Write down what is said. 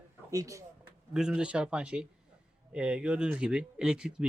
İlk gözümüze çarpan şey gördüğünüz gibi elektrikli bir